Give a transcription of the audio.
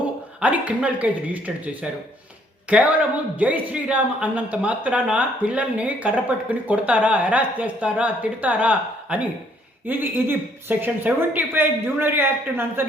అని criminal case register చేశారు. కేవలము జై శ్రీరామ్ అన్నంత మాత్రాన పిల్లల్ని కర్ర పట్టుకుని కొడతారా, హెరాస్ చేస్తారా, తిడతారా అని ఇది సెక్షన్ 75 జువెనరీ యాక్ట్ని.